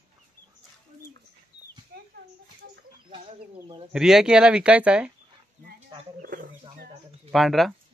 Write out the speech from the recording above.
रिया की याला विकायचा आहे पांढरा.